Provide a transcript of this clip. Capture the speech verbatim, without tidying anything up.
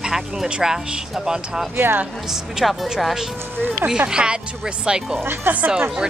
Packing the trash up on top. Yeah, we just we travel with trash. We had to recycle, so we're